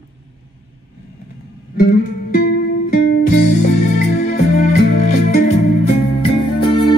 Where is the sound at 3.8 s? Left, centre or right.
Centre.